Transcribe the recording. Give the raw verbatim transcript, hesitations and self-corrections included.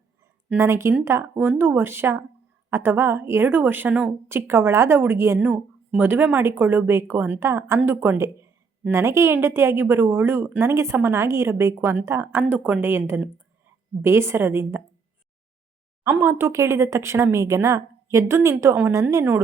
ನನಗಿಂತ ಒಂದು ವರ್ಷ ಅಥವಾ ಎರಡು ವರ್ಷನೋ ಚಿಕ್ಕವಳಾದ ಹುಡುಗಿಯನ್ನು ಮದುವೆ ಮಾಡಿಕೊಳ್ಳಬೇಕು ಅಂತ ಅಂದುಕೊಂಡೆ. ನನಗೆ ಹೆಂಡತಿಯಾಗಿ ಬರುವವಳು ನನಗೆ ಸಮನಾಗಿ ಇರಬೇಕು ಅಂತ ಅಂದುಕೊಂಡೆ ಎಂದನು ಬೇಸರದಿಂದ. ಆ ಮಾತು ಕೇಳಿದ ತಕ್ಷಣ ಮೇಘನಾ ಎದ್ದು ನಿಂತು ಅವನನ್ನೇ ನೋಡು.